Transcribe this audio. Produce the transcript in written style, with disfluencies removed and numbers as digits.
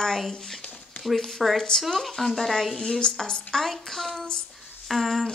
I refer to and that I use as icons. And